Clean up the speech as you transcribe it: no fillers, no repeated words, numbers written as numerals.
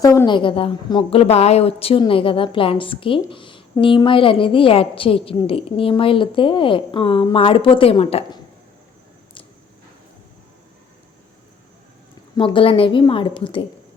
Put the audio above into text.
ఉన్నాయి కదా, మొగ్గలు బాగా వచ్చి ఉన్నాయి కదా ప్లాంట్స్కి, నీమ్ ఆయిల్ అనేది యాడ్ చేయకండి. నీమ్ ఆయిల్ అయితే మాడిపోతాయి అన్నమాట, మొగ్గలు అనేవి మాడిపోతాయి.